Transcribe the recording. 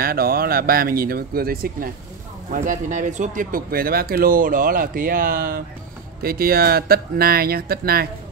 Đó là 30.000 cho cái cưa dây xích này. Ngoài ra thì nay bên shop tiếp tục về cho bác cái lô đó là cái tất nai nhá, tất nai.